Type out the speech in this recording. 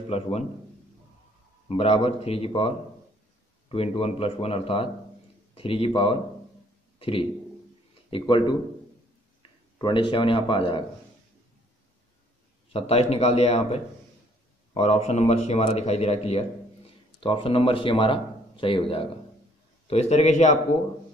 Plus 1 बराबर 3 की power 2 into 1 plus 1 अर्थात 3 की power 3 equal to 27 यहाँ पर आ जाएगा। 27 निकाल दिया यहाँ पे और option number C हमारा दिखाई दे रहा है क्लियर, तो option number C हमारा सही हो जाएगा। तो इस तरीके से आपको।